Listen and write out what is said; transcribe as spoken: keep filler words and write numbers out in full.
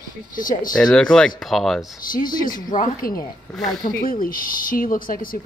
She, They look like paws. She's just rocking it, like completely. She looks like a super.